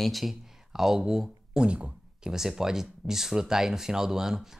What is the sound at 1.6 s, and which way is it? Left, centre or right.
Speech, right.